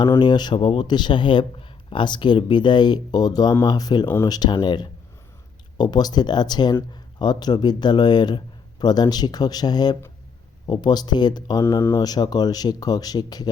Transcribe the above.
মাননীয় সভাপতি সাহেব, আজকের বিদায় ও দোয়া মাহফিল অনুষ্ঠানের উপস্থিত আছেন অত্র বিদ্যালয়ের প্রধান শিক্ষক সাহেব, উপস্থিত অন্যান্য সকল শিক্ষক শিক্ষিকা।